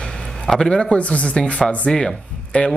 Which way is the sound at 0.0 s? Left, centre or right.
Centre.